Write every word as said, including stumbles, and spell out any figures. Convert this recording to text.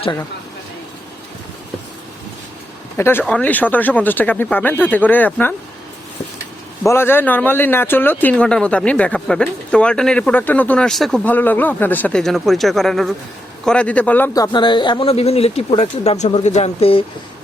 টাকা। এটা অনলি সতেরোশো পঞ্চাশ টাকা আপনি পাবেন। তাতে করে আপনার বলা যায় নর্মালি না চললেও তিন ঘন্টার মতো আপনি ব্যাকআপ পাবেন। তো ওয়ালটনের এই প্রোডাক্টটা নতুন আসছে, খুব ভালো লাগলো, আপনাদের সাথে এই জন্য পরিচয় করানোর করা দিতে পারলাম। তো আপনারা এমনও বিভিন্ন ইলেকট্রিক প্রোডাক্টের দাম সম্পর্কে জানতে।